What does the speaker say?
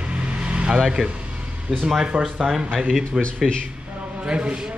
I like it. This is my first time I eat with fish. Dry fish.